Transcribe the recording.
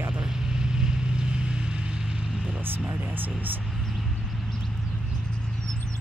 Together. Little smartasses.